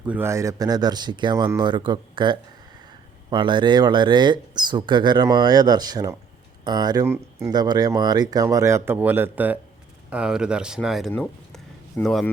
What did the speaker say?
ഗുരുവായൂരപ്പനെ ദർശിക്കാൻ വന്നവർക്കൊക്കെ വളരെ വളരെ സുഖകരമായ ദർശനം. ആരും എന്താ പറയുക, മാറിക്കാൻ പറയാത്ത പോലത്തെ ആ ഒരു ദർശനമായിരുന്നു ഇന്ന്. വന്ന.